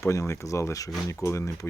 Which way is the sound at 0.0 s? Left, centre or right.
Left.